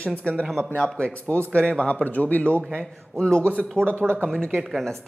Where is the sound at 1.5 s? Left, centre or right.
Centre.